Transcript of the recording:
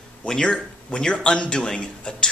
When you're undoing a